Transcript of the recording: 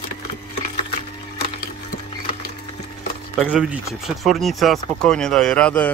Także widzicie, przetwornica spokojnie daje radę.